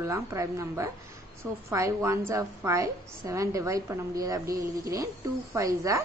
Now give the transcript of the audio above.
Prime number. So 5 ones are 5, 7 divide பண்ண முடியாது, அப்படியே எழுதிக்கிறேன். 2 5 are.